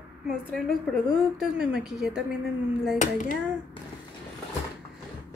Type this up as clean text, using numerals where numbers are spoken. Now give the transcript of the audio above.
Mostré los productos, me maquillé también en un live allá.